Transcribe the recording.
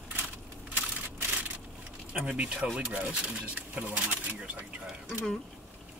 I'm going to be totally gross and just put it on my finger so I can try it. Mm-hmm.